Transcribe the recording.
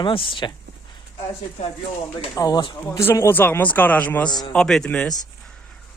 Mən sizcə. Hər şey təbii olanda qəşəng. Allah. Bizim ocağımız, qarajımız, abedimiz.